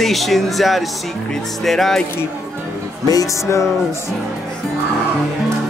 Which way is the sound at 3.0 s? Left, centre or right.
Left.